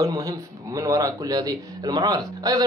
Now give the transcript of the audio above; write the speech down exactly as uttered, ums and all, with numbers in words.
المهم من وراء كل هذه المعارض. أيضا.